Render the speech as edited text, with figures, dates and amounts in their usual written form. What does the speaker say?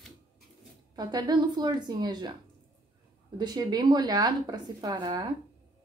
Tá até dando florzinha já. Eu deixei bem molhado pra separar.